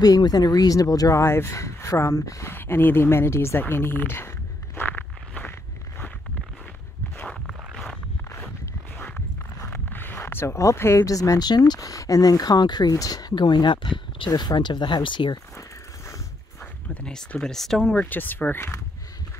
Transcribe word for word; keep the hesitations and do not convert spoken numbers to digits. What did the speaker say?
Being within a reasonable drive from any of the amenities that you need. So all paved as mentioned, and then concrete going up to the front of the house here with a nice little bit of stonework just for